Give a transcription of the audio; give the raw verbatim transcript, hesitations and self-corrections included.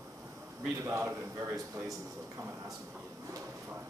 Read about it in various places or come and ask me and I'll try.